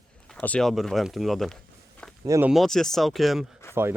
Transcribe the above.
Aż ja oberwałem tym lodem. Nie no, moc jest całkiem fajna.